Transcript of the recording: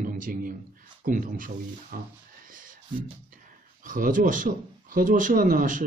同经营，共同收益啊。合作社，合作社呢是。